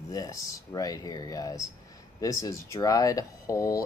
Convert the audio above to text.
This right here, guys. This is dried whole